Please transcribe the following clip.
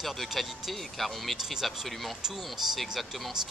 De qualité, car on maîtrise absolument tout, on sait exactement ce